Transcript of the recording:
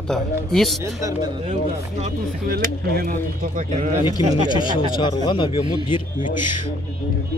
Ист. 2003 жылы чыгарылган, объему 1.3.